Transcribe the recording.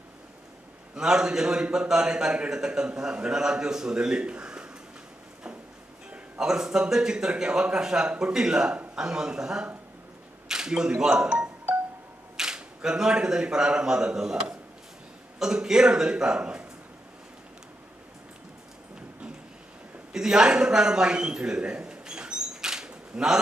ನಾಡ್ದು ಜನವರಿ 26ನೇ ತಾರೀಕು ನಡೆಯತಕ್ಕಂತಹ ಗಣರಾಜ್ಯೋತ್ಸವದಲ್ಲಿ ಅವರ ಸ್ತಬ್ಧ ಚಿತ್ರಕ್ಕೆ ಅವಕಾಶ ಕೊಟ್ಟಿಲ್ಲ ಅನ್ನುವಂತಹ ಈ ಒಂದು ವಿವಾದ ಕರ್ನಾಟಕದಲ್ಲಿ ಪ್ರಾರಂಭ ಆದದ್ದಲ್ಲ, ಅದು ಕೇರಳದಲ್ಲಿ ಪ್ರಾರಂಭ ಆಯಿತು. ಇದು ಯಾರಿಂದ ಪ್ರಾರಂಭ ಆಯಿತು ಅಂತ ಹೇಳಿದ್ರೆ,